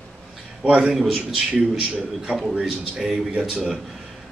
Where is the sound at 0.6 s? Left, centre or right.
Centre.